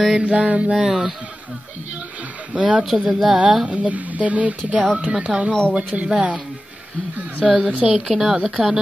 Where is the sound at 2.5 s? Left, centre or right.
Right.